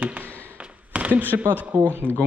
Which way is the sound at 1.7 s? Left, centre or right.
Right.